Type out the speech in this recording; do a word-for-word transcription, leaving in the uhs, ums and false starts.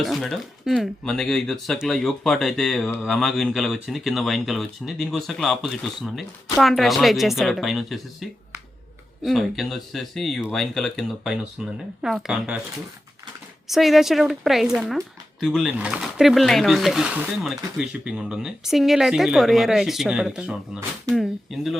Madam మన దగ్గర ఇది వచ్చేసరికి యోక్ పార్ట్ అయితే రామా గ్రీన్ కలర్ వచ్చింది, కింద వైన్ కలర్ వచ్చింది. దీనికి వచ్చేసరికి ఆపోజిట్ వస్తుందండి. కాంట్రాస్ట్ లో రామా గ్రీన్ కలర్ పైన వచ్చేసేసి, సారీ, కింద వచ్చేసి వైన్ కలర్ కింద పైన వస్తుందండి కాంట్రాస్ట్. సో ఇది వచ్చేటప్పటికి ప్రైస్ అన్న? Triple nine madam. Triple nine. తీసుకుంటే మనకి ఫ్రీ షిప్పింగ్ ఉంటుంది. సింగిల్ అయితే courier extra shipping అనేది ఎక్స్ట్రా ఉంటుందండి. ఇందులో.